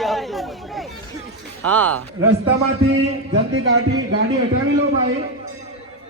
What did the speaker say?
હા. રસ્તામાંથી જલ્દી ગાડી હટાવી લો ભાઈ.